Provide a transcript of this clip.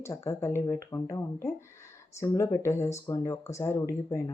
చక్కగా కలిపి పెట్టుకుంటూ ఉంటే సిమ్లో పెట్టేసేసుకోండి. ఒక్కసారి ఉడికిపోయినా.